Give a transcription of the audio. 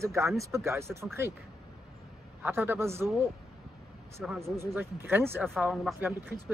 So ganz begeistert vom Krieg. Hat halt aber so, ich sag mal, solche Grenzerfahrungen gemacht. Wir haben die Kriegsbilder.